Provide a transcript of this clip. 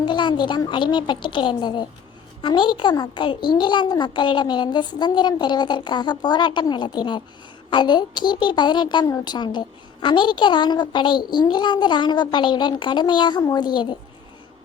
இங்கிலாந்திடம் அடிமைப்பட்டு கிடந்தது. அமெரிக்க மக்கள் இங்கிலாந்து மக்களிடமிருந்து சுதந்திரம் பெறுவதற்காக போராட்டம் நடத்தினர். அது கிபி 18ஆம் நூற்றாண்டு. அமெரிக்க இராணுவப் படை இங்கிலாந்து இராணுவப் படையுடன் கடுமையாக மோதியது.